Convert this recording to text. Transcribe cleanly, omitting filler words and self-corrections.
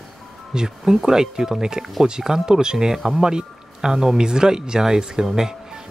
10分くらいっていうとね、結構時間取るしね、あんまり、見づらいじゃないですけどね。